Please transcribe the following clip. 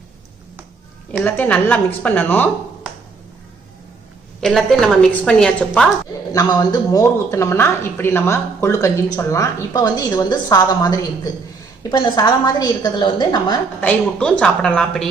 எல்லாத்தையும் நல்லா மிக்ஸ் பண்ணணும். எல்லாத்தையும் நம்ம மிக்ஸ் பண்ணியாச்சுப்பா. நம்ம வந்து மோர் ஊற்றினோம்னா இப்படி நம்ம கொள்ளு கஞ்சின்னு சொல்லலாம். இப்போ வந்து இது வந்து சாதம் மாதிரி இருக்குது. இப்போ இந்த சாதம் மாதிரி இருக்கிறதுல வந்து நம்ம தயிர் விட்டும் சாப்பிடலாம். அப்படி.